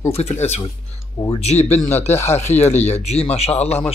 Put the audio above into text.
وفلفل أسود، وتجي بنه تاعها خيالية، تجي ما شاء الله ما.